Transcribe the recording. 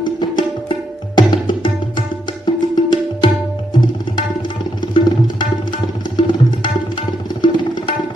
(no speech)